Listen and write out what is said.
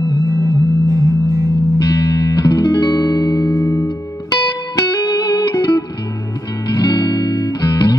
(no speech)